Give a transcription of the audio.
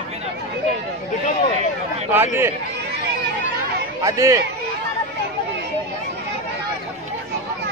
Hadi. Hadi.